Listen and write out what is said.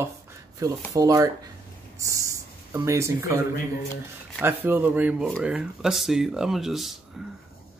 Feel the full art. It's amazing card. Rainbow rare. I feel the rainbow rare. Let's see. I'm gonna just.